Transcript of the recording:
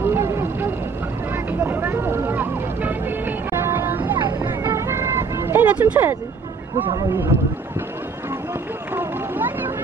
때려 춤춰야지.